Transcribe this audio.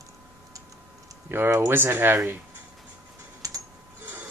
You're a wizard, Harry.